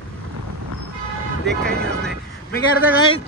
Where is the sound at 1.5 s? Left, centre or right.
Centre.